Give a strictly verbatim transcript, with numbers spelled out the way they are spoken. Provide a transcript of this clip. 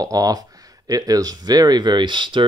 Off. It is very, very sturdy.